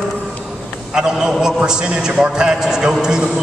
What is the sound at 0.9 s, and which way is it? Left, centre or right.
A man's voice, centre.